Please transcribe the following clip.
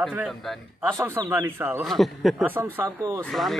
साथ में आसम समदानी साहब, आसम साहब को सलाम।